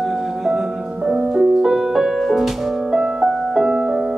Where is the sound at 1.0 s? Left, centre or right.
Right.